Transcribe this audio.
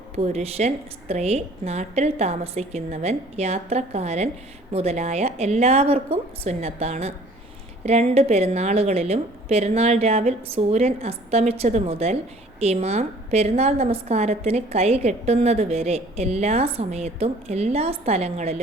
പുരുഷൻ, സ്ത്രീ, നാട്ടിൽ താമസിക്കുന്നവൻ, യാത്രക്കാരൻ മുതലായ എല്ലാവർക്കും സുന്നത്താണ്. രണ്ട് പെരുന്നാളുകളിലും പെരുന്നാൾ രാവിൽ സൂര്യൻ അസ്തമിച്ചതു മുതൽ ഇമാം പെരുന്നാൾ നമസ്കാരത്തിന് കൈകെട്ടുന്നത് വരെ എല്ലാ സമയത്തും എല്ലാ സ്ഥലങ്ങളിലും.